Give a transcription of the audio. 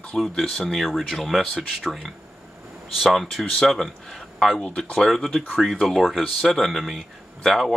Include this in the original message stream. Psalm 2:7, I will declare the decree the Lord has said unto me, Thou